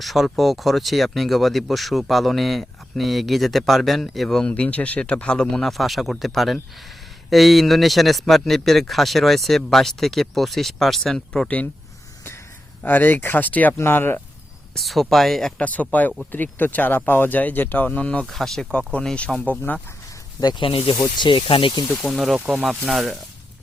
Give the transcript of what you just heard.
স্বল্প খরচেই আপনি গবাদি পশু পালনে আপনি এগিয়ে যেতে পারবেন এবং দিন শেষে এটা ভালো মুনাফা আশা করতে পারেন। এই ইন্দোনেশিয়ান স্মার্ট নেপিয়ার ঘাসে রয়েছে 22 থেকে 25% প্রোটিন। আর এই ঘাসটি আপনার সোপায়, একটা সোপায় অতিরিক্ত চারা পাওয়া যায়, যেটা অন্যান্য ঘাসে কখনোই সম্ভব না। দেখেন এই যে হচ্ছে, এখানে কিন্তু কোনো রকম আপনার